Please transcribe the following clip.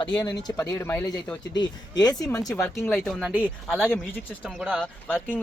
15 నుంచి 17 మైలేజ్ అయితే వచ్చింది. ఏసీ మంచి వర్కింగ్ లో అయితే ఉందండి. అలాగే మ్యూజిక్ సిస్టమ్ కూడా వర్కింగ్.